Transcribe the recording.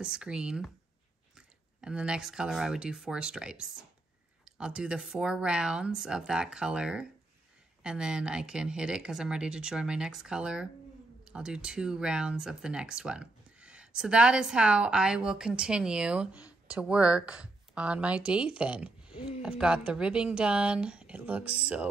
The screen, and the next color I would do 4 stripes. I'll do the 4 rounds of that color, and then I can hit it because I'm ready to join my next color. I'll do 2 rounds of the next one. So that is how I will continue to work on my Dathan. I've got the ribbing done. It looks so